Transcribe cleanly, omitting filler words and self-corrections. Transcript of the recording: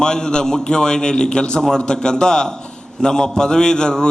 ಸಮಾಜದ ಮುಖ್ಯವಾಹಿನಿಯಲ್ಲಿ ಕೆಲಸ ಮಾಡ್ತಕ್ಕಂಥ ನಮ್ಮ ಪದವೀಧರರು.